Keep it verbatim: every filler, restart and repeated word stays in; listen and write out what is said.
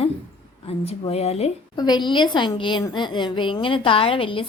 അഞ്ച് പോയാൽ വലിയ സംഖ്യ ഇങ്ങനെ താഴെ വലിയ.